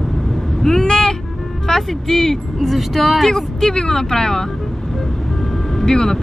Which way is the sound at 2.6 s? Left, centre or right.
Centre.